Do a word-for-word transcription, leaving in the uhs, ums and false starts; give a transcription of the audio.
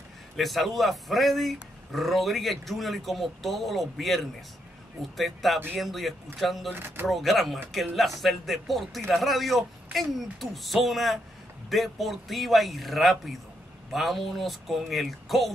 Les saluda Freddy Rodríguez junior y como todos los viernes, usted está viendo y escuchando el programa que enlaza el deporte y la radio en tu zona deportiva y rápido. Vámonos con el coach.